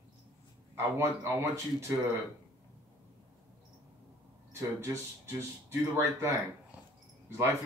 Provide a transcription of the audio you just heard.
I want you to just do the right thing. Life.